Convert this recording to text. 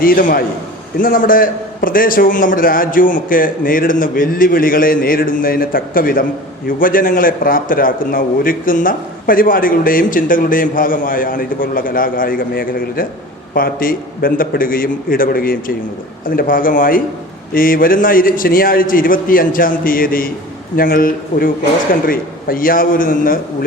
അതീതമായി ഇന്ന് നമ്മുടെ പ്രദേശവും നമ്മുടെ രാജ്യവുമൊക്കെ നേരിടുന്ന വെല്ലുവിളികളെ നേരിടുന്നതിന് തക്കവിധം യുവജനങ്ങളെ പ്രാപ്തരാക്കുന്ന, ഒരുക്കുന്ന പരിപാടികളുടെയും ചിന്തകളുടെയും ഭാഗമായാണ് ഇതുപോലുള്ള കലാകായിക മേഖലകളിൽ പാർട്ടി ബന്ധപ്പെടുകയും ഇടപെടുകയും ചെയ്യുന്നത്. അതിന്റെ ഭാഗമായി ഈ വരുന്ന ശനിയാഴ്ച 25-ാം തീയതി ഞങ്ങൾ ഒരു ക്രോസ് കൺട്രി പയ്യാവൂരിൽ നിന്ന്.